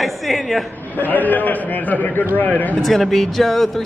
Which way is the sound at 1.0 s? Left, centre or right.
Left.